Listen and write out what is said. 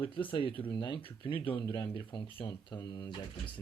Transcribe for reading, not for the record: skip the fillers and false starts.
Sayı türünden küpünü döndüren bir fonksiyon tanımlanacak gibisinden.